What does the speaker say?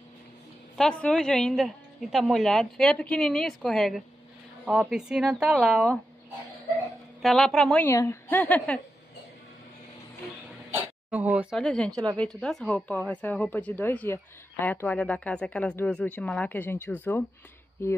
Tá sujo ainda e tá molhado. E é pequenininho, escorrega. Ó, a piscina tá lá, ó. Tá lá pra amanhã. No rosto. Olha, gente, eu lavei todas as roupas, ó. Essa é a roupa de 2 dias. Aí a toalha da casa, aquelas duas últimas lá que a gente usou. E